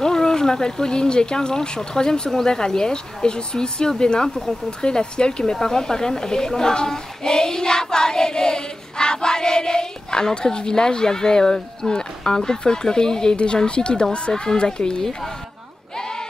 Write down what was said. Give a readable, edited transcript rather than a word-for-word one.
Bonjour, je m'appelle Pauline, j'ai 15 ans, je suis en 3e secondaire à Liège et je suis ici au Bénin pour rencontrer la filleule que mes parents parrainent avec Plan Belgique. À l'entrée du village, il y avait un groupe folklorique et des jeunes filles qui dansaient pour nous accueillir.